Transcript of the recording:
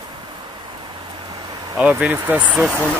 Aber wenn ich das so von